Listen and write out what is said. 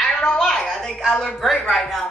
I don't know why. I think I look great right now.